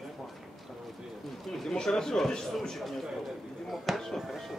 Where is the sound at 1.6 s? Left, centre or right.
Centre.